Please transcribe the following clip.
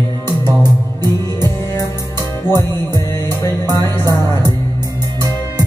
Mong đi em quay về bên mái gia đình.